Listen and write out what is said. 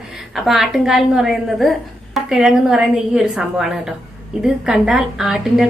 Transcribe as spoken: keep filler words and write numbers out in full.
അപ്പൊ ആട്ടുംകാൽ എന്ന് പറയുന്നത്, കിഴങ്ങെന്ന് പറയുന്ന ഈ ഒരു സംഭവമാണ് കേട്ടോ. ഇത് കണ്ടാൽ ആട്ടിന്റെ.